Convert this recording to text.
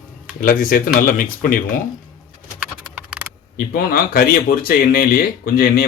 எல்லாத்தையும் சேர்த்து நல்லா மிக்ஸ் பண்ணிடுவோம். இப்போ நான் கறியை பொரித்த எண்ணெயிலேயே கொஞ்சம் எண்ணெயை